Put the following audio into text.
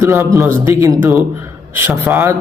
ওয়াহাব নজদি কিন্তু শাফাআত।